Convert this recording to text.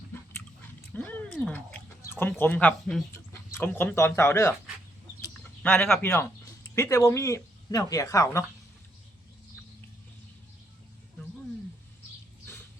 ขมๆครับ ขมๆตอนเช้าเด้อ มาเด้อครับพี่น้องพิษแต่บ่มีแนวแก่ข้าวเนาะ